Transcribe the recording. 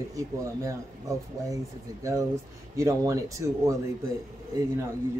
Equal amount both ways as it goes. You don't want it too oily, but you know, you